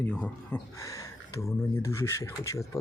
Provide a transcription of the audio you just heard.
Нього, то воно не дуже ще хоче відпадати.